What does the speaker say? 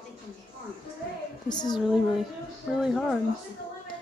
This is really, really, really hard.